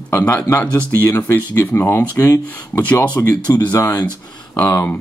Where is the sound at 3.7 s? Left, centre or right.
Left.